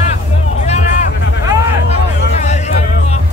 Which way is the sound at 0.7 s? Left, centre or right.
Left.